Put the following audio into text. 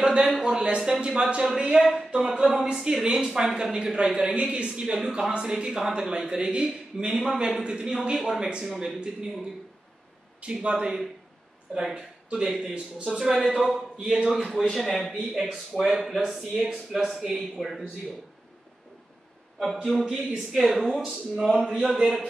Then और less than की बात चल रही है तो मतलब हम इसकी रेंज फाइंड करने की ट्राई करेंगे कि इसकी वैल्यू कहां से लेके कहां तक लाई करेगी, मिनिमम वैल्यू कितनी होगी और मैक्सिमम वैल्यू कितनी होगी। ठीक बात है ये, राइट। तो देखते हैं इसको। सबसे पहले तो ये जो इक्वेशन है bx² plus cx plus a equal to 0, अब क्योंकि इसके roots non real दे रखे।